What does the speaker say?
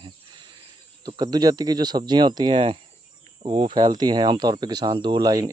तो कद्दू जाति की जो सब्जियां होती हैं वो फैलती हैं। आमतौर पे किसान दो लाइन,